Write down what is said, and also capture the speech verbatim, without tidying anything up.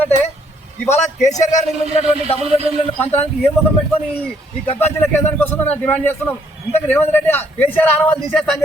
అంటే ఇవాళ కేసీఆర్ గారు నిర్మించినటువంటి డబుల్ బెడ్రూమ్ పంచడానికి ఏ ముఖం పెట్టుకొని ఈ- ఈ గద్వాల జిల్లా కేంద్రానికి వస్తుందని డిమాండ్ చేస్తున్నాం. ఇంతకు రేవంత్ రెడ్డి కేసీఆర్ ఆనవాళ్ళు తీసేస్తా అని.